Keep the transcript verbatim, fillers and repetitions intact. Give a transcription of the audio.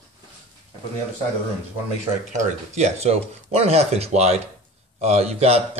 I put on the other side of the room. Just wanna make sure I carried it. Yeah, so one and a half inch wide. Uh, you've got